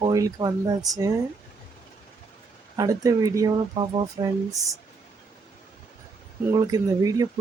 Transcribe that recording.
கோயிலுக்கு வந்தாச்சு. அடுத்த வீடியோவில் பார்ப்போம் ஃப்ரெண்ட்ஸ். உங்களுக்கு இந்த வீடியோ.